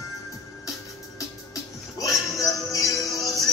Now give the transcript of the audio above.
When the music.